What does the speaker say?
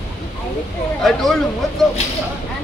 I told him, what's up?